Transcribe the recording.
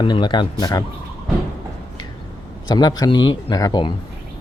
หนึ่งแล้วกันนะครับ สำหรับคันนี้นะครับผม